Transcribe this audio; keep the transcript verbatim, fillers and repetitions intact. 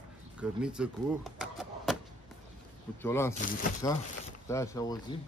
Cărniță cu, cu ciolan, să zic așa. Stai așa o zi.